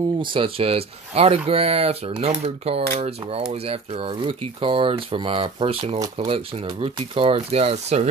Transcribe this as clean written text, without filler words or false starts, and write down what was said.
Such as autographs or numbered cards. We're always after our rookie cards for my personal collection of rookie cards, guys. So